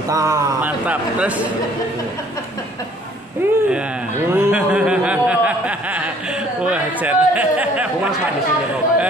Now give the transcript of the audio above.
Mantap. Mantap. Terus. Ya. Wah, jan. Puas Pak di sini kok.